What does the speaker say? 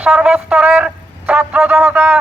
সর্বস্তরের ছাত্র জনতা।